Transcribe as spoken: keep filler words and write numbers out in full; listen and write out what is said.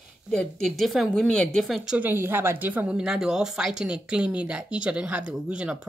The, the different women and different children he have are different women. Now they're all fighting and claiming that each of them have the original.